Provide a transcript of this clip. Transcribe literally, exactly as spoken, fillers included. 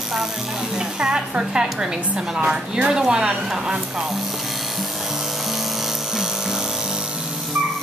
Cat for cat grooming seminar. You're the one I'm, I'm calling.